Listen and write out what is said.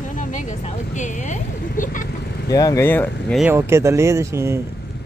Yeah, nkawd yeej ua ke tas li tab sis.